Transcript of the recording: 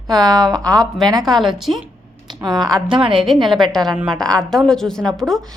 ఆ వెనకాల వచ్చి అద్దం అనేది నిలబెట్టాలన్నమాట. అద్దంలో చూసినప్పుడు.